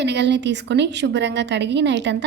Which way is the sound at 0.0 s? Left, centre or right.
Right.